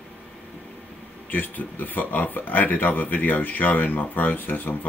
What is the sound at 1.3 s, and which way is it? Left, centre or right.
Speech, left.